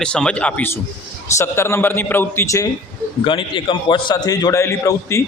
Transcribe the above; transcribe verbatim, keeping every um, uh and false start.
સમજ આપીશું. સત્તર નંબરની પ્રવૃત્તિ છે ગણિત એકમ પાંચ સાથે જોડાયેલી પ્રવૃત્તિ.